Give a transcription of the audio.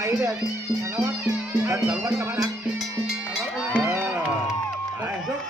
เนี่ยสารวัตร ท่านสารวัตรกำนัน สารวัตร เออไป ยก